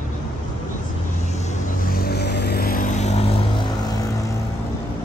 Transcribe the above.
(no speech)